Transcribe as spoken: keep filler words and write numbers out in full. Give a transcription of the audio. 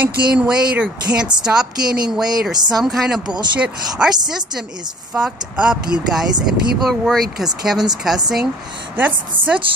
Gain weight or can't stop gaining weight or some kind of bullshit. Our system is fucked up, you guys, and people are worried because Kevin's cussing. That's such